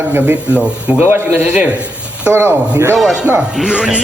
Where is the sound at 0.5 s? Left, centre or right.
Right.